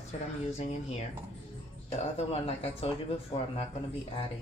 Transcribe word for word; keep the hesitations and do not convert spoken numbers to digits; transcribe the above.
That's what I'm using in here. The other one, like I told you before, I'm not gonna be adding.